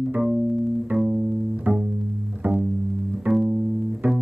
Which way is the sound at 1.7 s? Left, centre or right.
Centre.